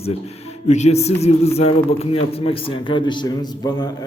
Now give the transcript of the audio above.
Ücretsiz yıldızlama bakımı yaptırmak isteyen kardeşlerimiz bana